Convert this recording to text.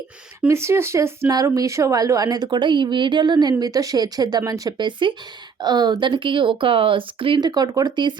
Misuse చేస్తున్నారు మీషో వాళ్ళు అనేది కూడా ఈ వీడియోలో నేను మీతో షేర్ చేద్దామని చెప్పేసి దానికి ఒక స్క్రీన్ రికార్డ్ కూడా తీసి.